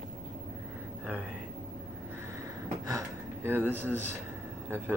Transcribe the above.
Alright. Yeah, this is definitely.